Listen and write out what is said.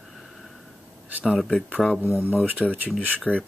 It's not a big problem on most of it. You can just scrape